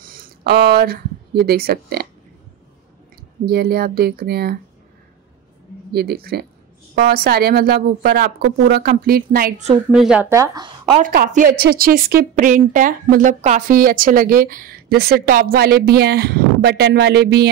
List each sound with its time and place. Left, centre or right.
0.0 s speech: right
3.4 s a woman's voice: right
5.9 s a woman's voice: right
9.8 s speech: centre
11.0 s a woman's voice: right